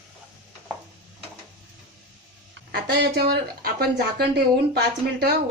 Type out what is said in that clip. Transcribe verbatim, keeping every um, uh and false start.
आता याच्यावर आपण झाकण ठेवून पाच मिनिटं.